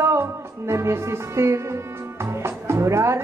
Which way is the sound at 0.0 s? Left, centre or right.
Right.